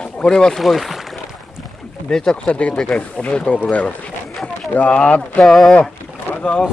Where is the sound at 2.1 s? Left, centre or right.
Centre.